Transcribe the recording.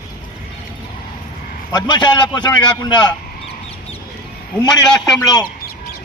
పద్మశాల కోసమే కాకుండా ఉమ్మడి రాష్ట్రంలో.